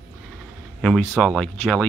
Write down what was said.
And we saw like jelly.